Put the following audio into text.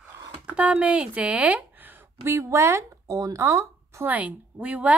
그 다음에 이제 we went on a plane. We went.